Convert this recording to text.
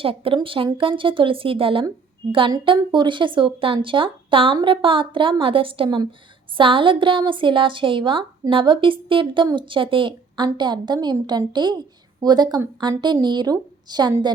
చక్రం శంఖంచ తులసీదళం ఘంటం పురుష సూక్తంచ తామ్రపాత్ర మదష్టమం సాలగ్రామ శిలాచైవ నవభిస్తీర్థముచ్యతే. అంటే అర్థం ఏమిటంటే ఉదకం అంటే నీరు, చందనం.